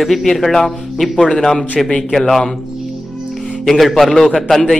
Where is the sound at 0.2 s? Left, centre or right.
Centre.